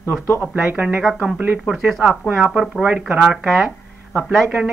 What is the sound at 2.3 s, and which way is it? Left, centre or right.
Speech, right.